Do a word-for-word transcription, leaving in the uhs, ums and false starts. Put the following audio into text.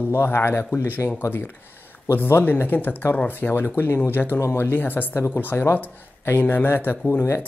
الله على كل شيء قدير. وتظل انك انت تكرر فيها، ولكل وجهة وموليها فاستبقوا الخيرات أينما تكونوا يأتي.